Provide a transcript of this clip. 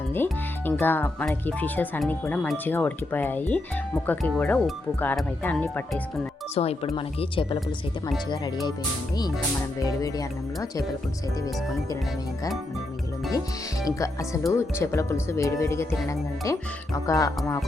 ఇంకా మనకి ఫిషెస్ అన్నీ కూడా మంచిగా ఉడికిపోయాయి. ముక్కకి కూడా ఉప్పు కారం అయితే అన్నీ పట్టేసుకున్నాయి. సో ఇప్పుడు మనకి చేపల పులుసు అయితే మంచిగా రెడీ అయిపోయిందండి. ఇంకా మనం వేడివేడి అన్నంలో చేపల పులుసు అయితే వేసుకొని తినడమే ఇంకా మనకి మిగిలింది. ఇంకా అసలు చేపల పులుసు వేడివేడిగా తినడం కంటే ఒక